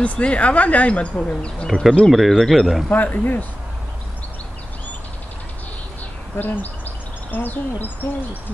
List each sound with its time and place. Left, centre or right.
0.0 s speech: left
1.7 s speech: centre
2.9 s speech: left
6.3 s speech: left